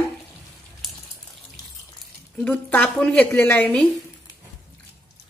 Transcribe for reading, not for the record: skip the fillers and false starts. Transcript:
दूध तापून घेतलेलं आहे मी.